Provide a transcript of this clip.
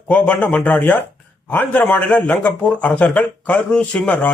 கோபண்ண மன்றாடியார், ஆந்திர மாநில லங்கப்பூர் அரசர்கள் கரு சிம்ம.